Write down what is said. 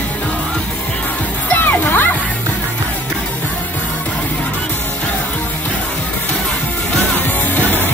せーの。